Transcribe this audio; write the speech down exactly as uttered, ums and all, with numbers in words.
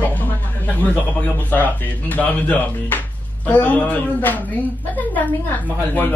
Nagulat ako kapag abot sa akin. Ang dami-dami. Kaya ang sobrang dami. Ba't ang dami nga? Mahal na. Wala.